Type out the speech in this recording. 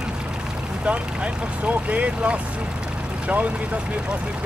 Und dann einfach so gehen lassen und schauen, was mit